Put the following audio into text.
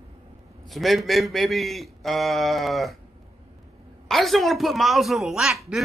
So maybe I just don't want to put Miles in the lack, dude.